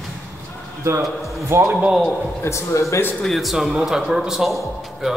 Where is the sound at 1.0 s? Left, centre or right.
Centre.